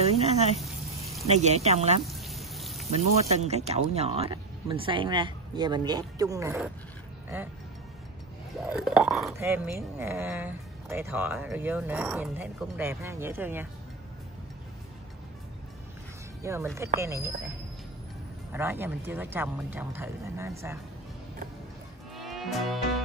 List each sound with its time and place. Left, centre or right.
0.0 s a sound: centre
1.2 s speech: centre
2.0 s a sound: centre
2.9 s speech: centre
8.5 s speech: centre
16.4 s speech: centre
18.5 s speech: centre
22.1 s music: centre